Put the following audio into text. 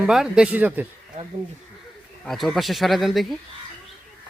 Number দেশি জাতের। একদম। আচ্ছা, ও পাশে সরা দেন দেখি।